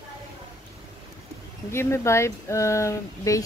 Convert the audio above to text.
Give me buy.